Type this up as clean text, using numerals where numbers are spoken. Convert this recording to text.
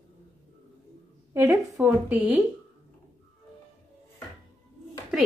ఇక్కడ 43.